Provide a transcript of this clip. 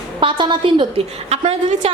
5 আনা 3 রত্তি। আপনারা যদি চান।